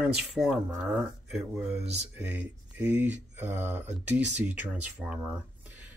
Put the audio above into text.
Transformer, it was a DC transformer.